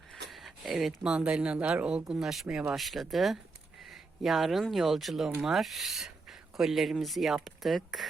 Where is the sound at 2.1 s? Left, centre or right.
Centre.